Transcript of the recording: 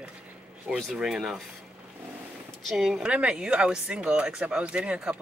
Or is the ring enough? Ching. When I met you, I was single, except I was dating a couple.